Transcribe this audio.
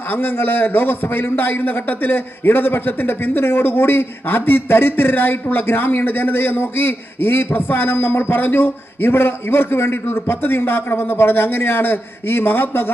അംഗങ്ങൾ ലോകസഭയിൽ ഉണ്ടായിരുന്ന ഘട്ടത്തിൽ ഇടതുപക്ഷത്തിന്റെ പിന്തുണയോടുകൂടി അതിദരിദ്രരായിട്ടുള്ള ഗ്രാമീണ ജനതയെ നോക്കി ഈ പ്രസ്ഥാനം നമ്മൾ പറഞ്ഞു, ഇവർക്ക് വേണ്ടിയിട്ടുള്ളൊരു പദ്ധതി ഉണ്ടാക്കണമെന്ന് പറഞ്ഞ് അങ്ങനെയാണ് ഈ മഹാത്മാ.